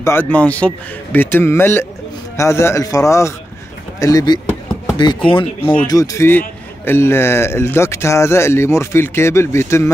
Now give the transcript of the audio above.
بعد ما نصب بيتم ملء هذا الفراغ اللي بيكون موجود فيه ال duct هذا اللي يمر فيه الكيبل، بيتم.